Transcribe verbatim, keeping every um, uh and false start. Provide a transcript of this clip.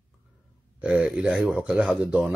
Ilaahay wuxuu kaga hadli doonaa.